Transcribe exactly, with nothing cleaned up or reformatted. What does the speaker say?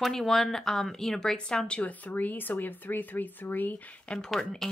twenty-one, um, you know, breaks down to a three. So we have three, three, three important